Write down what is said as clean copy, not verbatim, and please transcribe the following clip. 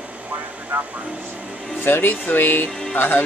What are the numbers? 33, 100.